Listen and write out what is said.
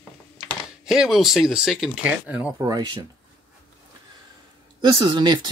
Here we'll see the second cat in operation. This is an